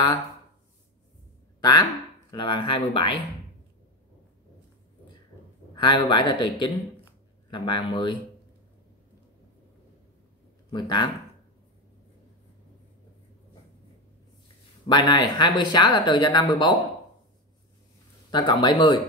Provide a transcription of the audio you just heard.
8 là bằng 27. 27 ta trừ 9 là bằng 10 18. Bài này 26 ta trừ cho 54 ta cộng 70.